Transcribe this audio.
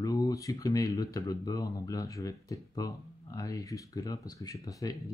Supprimer le tableau de bord. Donc là, je vais peut-être pas aller jusque là parce que j'ai pas fait.